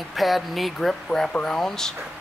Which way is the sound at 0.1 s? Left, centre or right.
Centre.